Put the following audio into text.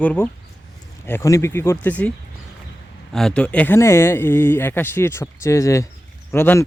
করব, এখনই বিক্রি করতেছি। তো এখানে এই 81-র সবচেয়ে যে প্রধান।